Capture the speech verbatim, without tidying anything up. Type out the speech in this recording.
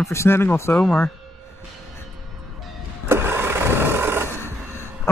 Een versnelling of zo, maar...